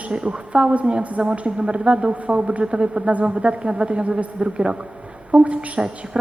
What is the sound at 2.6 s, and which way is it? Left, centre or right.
Speech, right.